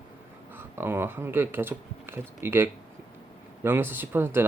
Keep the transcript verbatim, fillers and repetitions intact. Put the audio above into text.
어, 한 개 계속, 계속 이게 영에서 십 퍼센트.